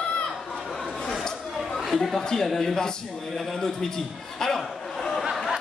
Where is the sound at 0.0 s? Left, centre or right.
Left.